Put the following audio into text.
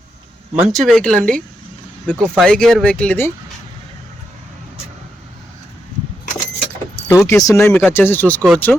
మంచి వెహికల్ అండి. మీకు 5 గేర్ వెహికల్ ఇది. 2 కీస్ ఉన్నాయి మీకు వచ్చేసి చూసుకోవచ్చు.